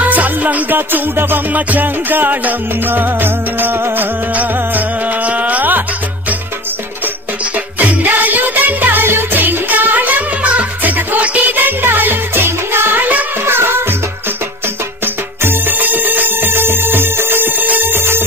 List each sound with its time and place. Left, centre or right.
0.0 s music: right
0.7 s music: right
7.8 s music: right
15.4 s music: right